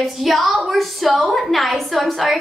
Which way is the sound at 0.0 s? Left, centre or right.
Centre.